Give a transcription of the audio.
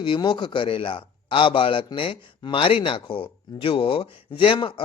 વિમુખ કરેલા આ બાળકને મારી નાખો. જુઓ, જેમ.